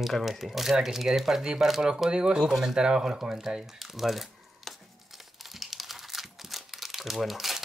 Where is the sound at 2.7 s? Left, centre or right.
Centre.